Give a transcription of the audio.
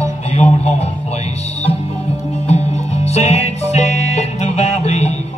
The old home place sits in the valley.